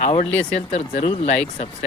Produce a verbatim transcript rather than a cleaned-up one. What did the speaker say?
आवडली असेल तर जरूर लाईक, सबस्क्राईब.